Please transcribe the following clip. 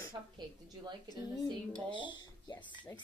Cupcake. Did you like it in the same bowl? Yes.